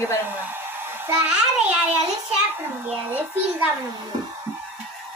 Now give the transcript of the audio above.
இங்க பாருங்க. ஸோ ஹேரை யாரையாலும் ஷேர் பண்ண முடியாது, ஃபீல் தான் பண்ண முடியும்.